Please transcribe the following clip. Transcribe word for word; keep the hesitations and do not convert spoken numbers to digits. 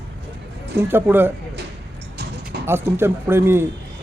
तुमच्या पुढं आज तुमच्या पुढे मी.